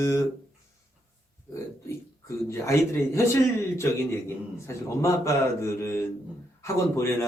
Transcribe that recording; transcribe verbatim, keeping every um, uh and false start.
그, 그 이제 아이들의 현실적인 얘기. 음. 사실 엄마 아빠들은 음. 학원 보내나.